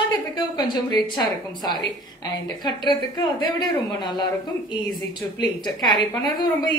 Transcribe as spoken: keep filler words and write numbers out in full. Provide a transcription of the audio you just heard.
பார்க்கறதுக்கு கொஞ்சம் ரிச்சா இருக்கும் சாரி. அண்ட் கட்டுறதுக்கு அதை விட ரொம்ப நல்லா இருக்கும். Easy to pleat, carry பண்ணது ரொம்ப.